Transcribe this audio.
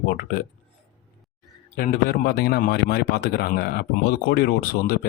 போட்டுட்டு ரெண்டு பேரும் பார்த்தீங்கன்னா மாறி மாறி பார்த்துக்கிறாங்க. அப்போம்போது கோடி ரோட்ஸ் வந்து.